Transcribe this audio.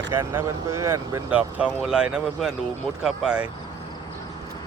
กันนะเพื่อนๆเป็นดอกทองอุไรนะเพื่อนๆดูมุดเข้าไป